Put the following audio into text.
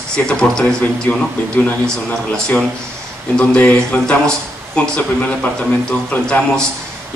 7 por 3, 21, 21 años de una relación en donde rentamos juntos el primer departamento, rentamos.